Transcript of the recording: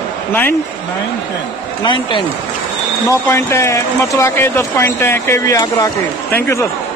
9 9 10 9 10। 9 point है उमसरा के, 10 point है केवी आगरा के। Thank you sir.